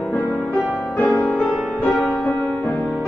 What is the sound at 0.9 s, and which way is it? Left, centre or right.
Music, left.